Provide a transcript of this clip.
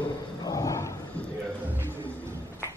Yeah.